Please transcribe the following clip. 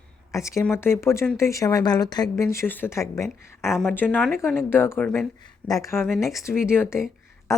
আজকের মতো এ পর্যন্তই। সবাই ভালো থাকবেন, সুস্থ থাকবেন, আর আমার জন্য অনেক অনেক দোয়া করবেন। দেখা হবে নেক্সট ভিডিওতে।